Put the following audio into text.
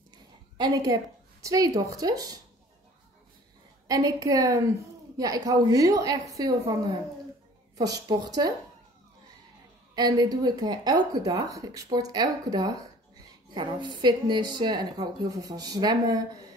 En ik heb twee dochters. En ik hou heel erg veel van sporten. En dit doe ik elke dag. Ik sport elke dag. Ik ga dan fitnessen en ik hou ook heel veel van zwemmen.